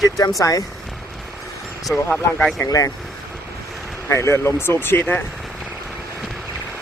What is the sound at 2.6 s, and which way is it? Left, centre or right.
Speech, left.